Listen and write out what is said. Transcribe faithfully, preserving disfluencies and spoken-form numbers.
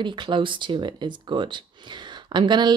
Really close to it is good. I'm gonna